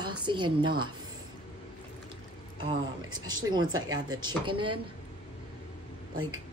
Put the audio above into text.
Saucy enough. Especially once I add the chicken in. Like,